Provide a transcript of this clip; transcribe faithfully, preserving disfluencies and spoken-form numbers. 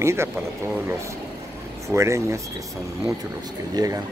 Para todos los fuereños, que son muchos los que llegan.